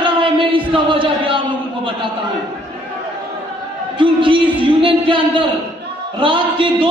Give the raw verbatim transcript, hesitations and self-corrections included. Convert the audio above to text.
रहा है, मैं इसका वजह भी आप लोगों को बताता हूं, क्योंकि इस यूनियन के अंदर रात के दो।